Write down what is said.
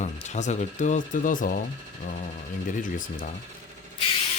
자석을 뜯어서 연결해 주겠습니다.